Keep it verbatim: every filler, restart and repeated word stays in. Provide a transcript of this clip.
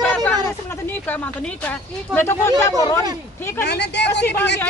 कांग्रेस में तो नहीं कहा, तो नहीं कहा, मैं तो कौन क्या बोल रहा हूँ, ठीक है।